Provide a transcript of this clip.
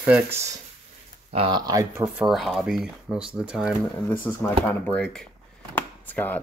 Fix. I'd prefer Hobby most of the time, and this is my kind of brake. It's got